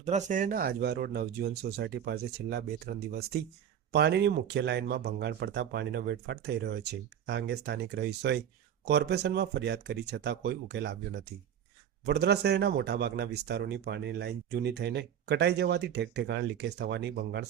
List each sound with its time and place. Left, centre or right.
0.0 s speech: right
12.0 s speech: right